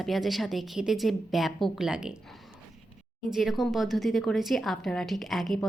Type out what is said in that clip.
পেঁয়াজের সাথে খেতে যে ব্যাপক লাগে। যেরকম পদ্ধতিতে করেছি আপনারা ঠিক একই।